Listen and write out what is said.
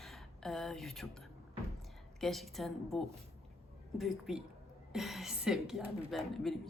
YouTube'da. Gerçekten bu büyük bir sevgi yani benim.